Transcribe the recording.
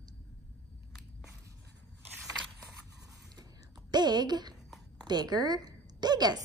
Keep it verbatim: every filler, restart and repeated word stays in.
Big, bigger, biggest.